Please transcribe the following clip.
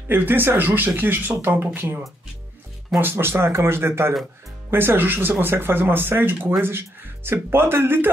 Ele tem esse ajuste aqui, deixa eu soltar um pouquinho, ó. Mostrar na câmera de detalhe, ó. Com esse ajuste você consegue fazer uma série de coisas. Você pode literalmente